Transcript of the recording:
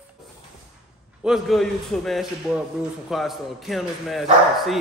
What's good, YouTube, man? It's your boy Bruce from Quad Star Kennels, man. As y'all can see,